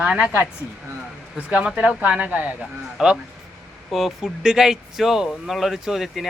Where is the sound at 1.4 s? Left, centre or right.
Centre.